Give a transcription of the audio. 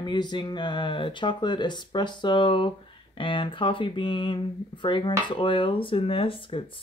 I'm using chocolate espresso and coffee bean fragrance oils in this.